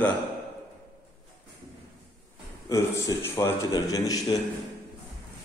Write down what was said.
Ölçüsü kifayət qədər genişdir.